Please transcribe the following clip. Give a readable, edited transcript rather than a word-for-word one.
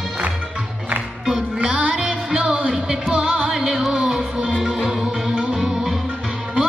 Codrul are flori pe poale, of, of.